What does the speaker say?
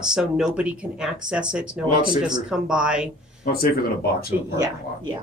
So nobody can access it. No one can just come by. A lot safer than a box in a parking lot. Yeah.